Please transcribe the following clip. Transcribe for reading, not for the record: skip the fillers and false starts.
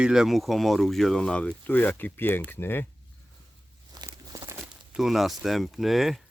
Ile muchomorów zielonawych. Tu jaki piękny. Tu następny.